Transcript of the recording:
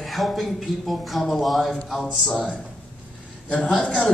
Helping people come alive outside. And I've got a